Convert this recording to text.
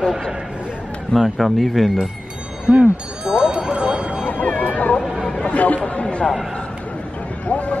Nou, ik kan hem niet vinden.